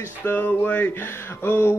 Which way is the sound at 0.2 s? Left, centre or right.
Left.